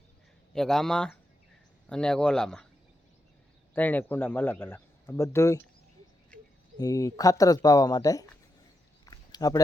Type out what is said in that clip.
એક આમાં અને એક ઓલામાં, ત્રણેય કુંડામાં અલગ અલગ. બધું એ ખાતર જ પાવા માટે આપણે.